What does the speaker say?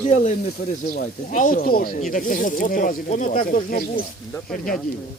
Делаємо, не переживайте. А ото ж. Ні, так це хлопці не разу не два. Воно так Це херня. должно бути. Херня діло.